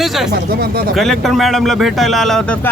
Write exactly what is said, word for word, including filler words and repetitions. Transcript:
Collector मॅडमला भेटायला आला होता का?